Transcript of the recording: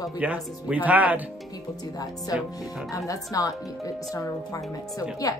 12-week process. We've had people do that. So it's not a requirement. So yeah,